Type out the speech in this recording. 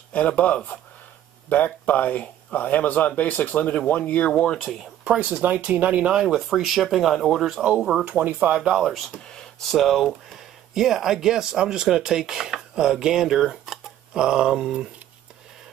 And above. Backed by Amazon Basics limited 1-year warranty. Price is $19.99 with free shipping on orders over $25. So, yeah, I guess I'm just going to take a gander.